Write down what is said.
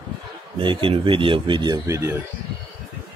Making video, video, video.